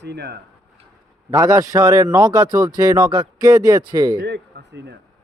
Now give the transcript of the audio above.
ঢাকা শহরে নৌকা চলছে, এই নৌকা কে দিয়েছে? শেখ হাসিনা।